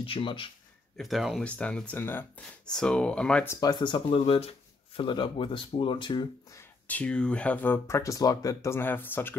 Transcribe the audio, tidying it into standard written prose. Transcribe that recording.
Teach you much if there are only standards in there. So I might spice this up a little bit, fill it up with a spool or two to have a practice log that doesn't have such good.